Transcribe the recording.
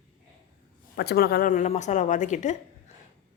பச்சை மிளகாலாம் நல்லா மசாலா வதக்கிட்டு.